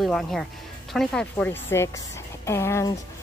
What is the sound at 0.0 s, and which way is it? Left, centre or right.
Speech, centre.